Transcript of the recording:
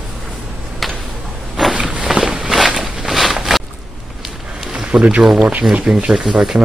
The footage you are watching is being taken by